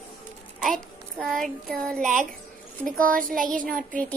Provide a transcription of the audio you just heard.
I cut the leg because leg is not pretty.